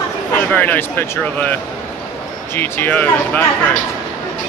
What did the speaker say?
Another very nice picture of a GTO in the background.